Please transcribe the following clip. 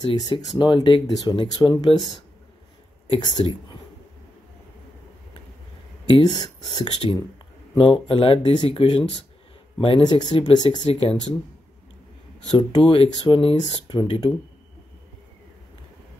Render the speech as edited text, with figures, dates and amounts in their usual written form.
3, 6. Now I'll take this one, x1 plus x3 is 16. Now I'll add these equations, minus x3 plus x3 cancel. So 2x1 is 22.